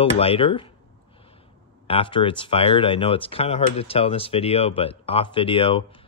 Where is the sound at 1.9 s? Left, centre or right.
Centre.